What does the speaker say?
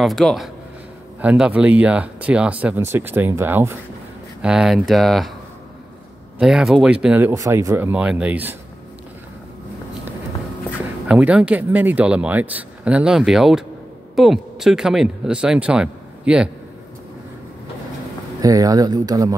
I've got a lovely TR716 valve, and they have always been a little favourite of mine, these. And we don't get many dolomites, and then lo and behold, boom, two come in at the same time. Yeah. There you are, little dolomite.